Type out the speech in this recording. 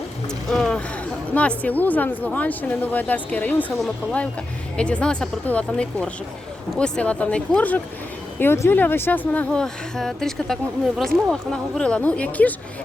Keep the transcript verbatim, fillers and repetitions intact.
Е, Насті Лузан з Луганщини, Новоайдарський район, село Миколаївка. Я дізналася про той латаний коржик. Ось цей латаний коржик. І от Юля весь час вона го, е, трішки так, ну, в розмовах вона говорила, ну які ж